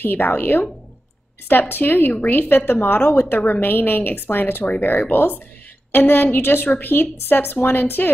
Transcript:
p-value. Step two, you refit the model with the remaining explanatory variables. And then you just repeat steps 1 and 2.